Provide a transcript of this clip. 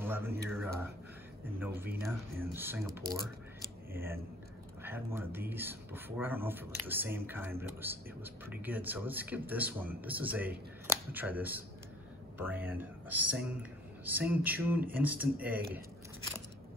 11 here in Novena in Singapore, and I've had one of these before. I don't know if it was the same kind, but it was pretty good. So let's give this one. This is a, let's try this brand, a Sing Choon Instant Egg.